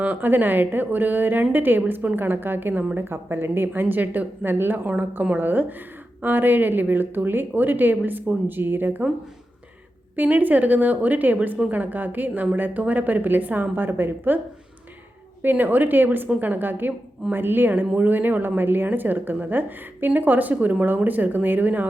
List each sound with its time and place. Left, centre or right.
0.0 s a woman's voice: right
10.2 s a woman's voice: right